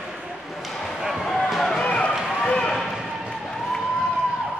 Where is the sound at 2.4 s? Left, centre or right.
Centre.